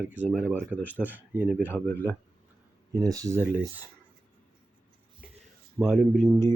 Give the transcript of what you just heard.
Herkese merhaba arkadaşlar. Yeni bir haberle yine sizlerleyiz. Malum bilindiği